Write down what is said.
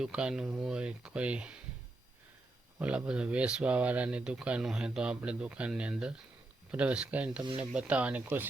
દુકાનો હોય, કોઈ ઓલા બધા વેચવાવાળાની દુકાનો હોય, તો આપણે દુકાનની અંદર પ્રવેશ કરીને તમને બતાવવાની કોશિશ.